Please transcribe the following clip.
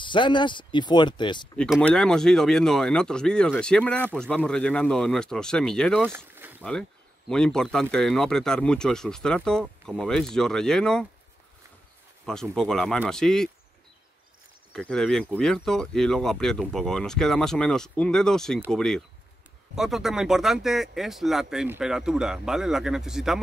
Sanas y fuertes. Y como ya hemos ido viendo en otros vídeos de siembra, pues vamos rellenando nuestros semilleros, ¿vale? Muy importante no apretar mucho el sustrato. Como veis, yo relleno, paso un poco la mano así, que quede bien cubierto, y luego aprieto un poco. Nos queda más o menos un dedo sin cubrir. Otro tema importante es la temperatura, ¿vale? La que necesitamos.